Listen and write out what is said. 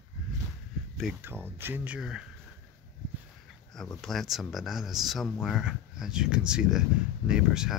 Big tall ginger. I would plant some bananas somewhere. As you can see, the neighbors have.